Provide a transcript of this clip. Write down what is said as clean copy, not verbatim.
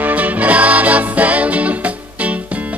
Ráda jsem.